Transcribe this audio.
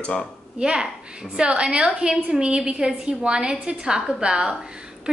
Time. Yeah. So Anil came to me because he wanted to talk about